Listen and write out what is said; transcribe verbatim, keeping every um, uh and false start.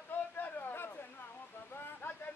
Tó bẹ̀rẹ̀ ọ̀rọ̀. Látẹnu àwọn bàbá. Látẹnu.